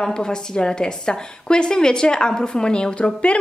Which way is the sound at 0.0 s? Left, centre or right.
Centre.